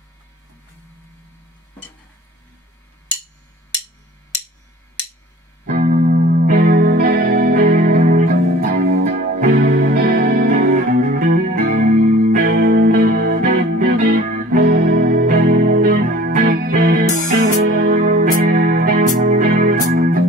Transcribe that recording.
(no speech)